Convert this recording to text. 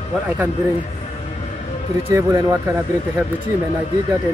What I can bring to the table and what can I bring to help the team, and I did that.